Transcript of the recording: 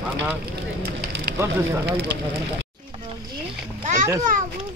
పంపిస్తాను. అంటే.